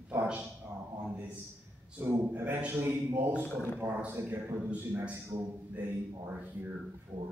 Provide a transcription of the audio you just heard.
Touched on this. So eventually, most of the products that get produced in Mexico, they are here for